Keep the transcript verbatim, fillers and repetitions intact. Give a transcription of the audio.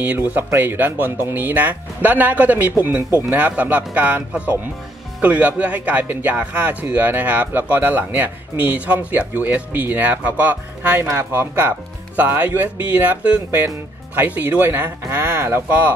รูสเปรย์อยู่ด้านบนตรงนี้นะ ด้านหน้าก็จะมีปุ่มหนึ่งปุ่มนะครับสำหรับการผสมเกลือเพื่อให้กลายเป็นยาฆ่าเชื้อนะครับ แล้วก็ด้านหลังเนี่ยมีช่องเสียบ ยู เอส บี นะครับเขาก็ให้มาพร้อมกับสาย ยู เอส บี นะครับ ซึ่งเป็น Type C ด้วยนะอ่าแล้วก็